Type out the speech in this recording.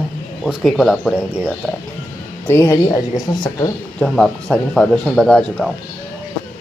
उसके इक्वल आपको रैंक दिया जाता है। तो ये है जी एजुकेशन सेक्टर, जो हम आपको सारी इन्फॉर्मेशन बता चुका हूँ।